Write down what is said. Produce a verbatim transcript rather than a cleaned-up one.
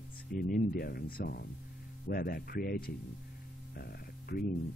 In India and so on, where they're creating uh, green.